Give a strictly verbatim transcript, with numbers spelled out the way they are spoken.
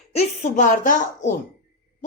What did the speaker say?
üç su bardağı un.